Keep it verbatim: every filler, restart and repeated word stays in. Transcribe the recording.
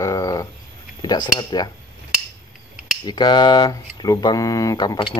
eh, tidak seret ya. Jika lubang kampasnya